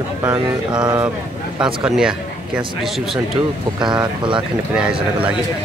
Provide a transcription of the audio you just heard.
पाँच कन्या cash distribution to Coca Cola खानेपानी आयोजनाको लागि।